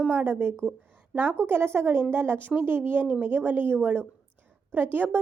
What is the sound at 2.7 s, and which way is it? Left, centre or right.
A woman's voice, right.